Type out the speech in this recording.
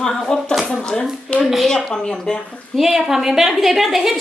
Aha koptu kızım kız. Ben niye yapamıyorum ben? Niye yapamıyorum? Ben bir de ben de hep.